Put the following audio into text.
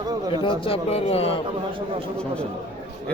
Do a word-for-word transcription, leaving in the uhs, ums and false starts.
এটা হচ্ছে আপনার আহ, সমস্যা।